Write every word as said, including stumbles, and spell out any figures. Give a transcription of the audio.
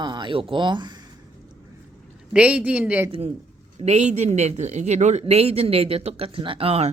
어, 요거 Lady in Red, Lady in Red, 이게 로, Lady in Red 똑같으나? 어.